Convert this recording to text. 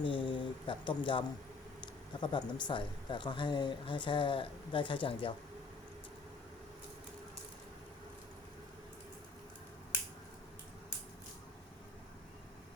มีแบบต้มยำ แล้วก็แบบน้ำใส แต่ก็ให้แค่ได้แค่อย่างเดียว